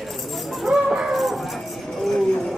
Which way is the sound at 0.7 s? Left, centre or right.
Centre.